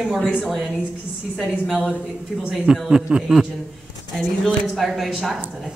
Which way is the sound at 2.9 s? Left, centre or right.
Centre.